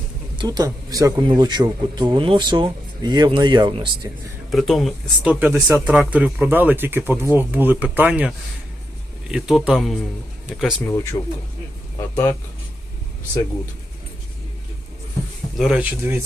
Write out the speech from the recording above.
Тут всяку мілочовку, то воно все є в наявності. Притом 150 тракторів продали, тільки по двох були питання, і то там якась мілочовка. А так, все good. До речі, дивіться.